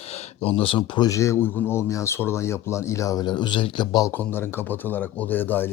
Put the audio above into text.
Ondan sonra projeye uygun olmayan sonradan yapılan ilaveler, özellikle balkonların kapatılarak odaya dahil.